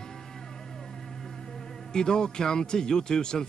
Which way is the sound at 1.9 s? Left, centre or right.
Centre.